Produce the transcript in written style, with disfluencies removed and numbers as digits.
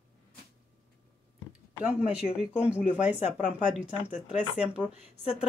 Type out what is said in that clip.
Donc, mes chéris, comme vous le voyez, ça prend pas du temps, c'est très simple, c'est très